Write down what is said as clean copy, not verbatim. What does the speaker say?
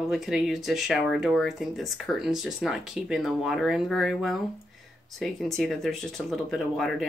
Probably could have used a shower door. I think this curtain's just not keeping the water in very well. So you can see that there's just a little bit of water down.